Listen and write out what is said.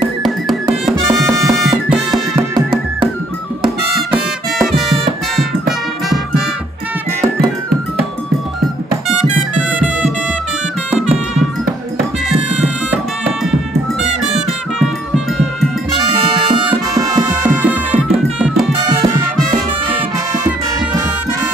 (no speech)